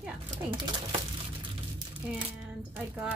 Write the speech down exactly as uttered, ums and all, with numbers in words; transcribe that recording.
Yeah, for painting. And I got